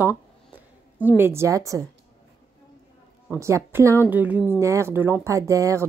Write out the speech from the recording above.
Immédiate. Donc il y a plein de luminaires, de lampadaires,